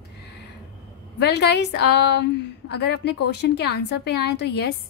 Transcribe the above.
well guys, अगर अपने question के आंसर पे आए तो यस,